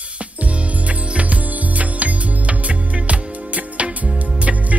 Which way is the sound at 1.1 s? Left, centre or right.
Right.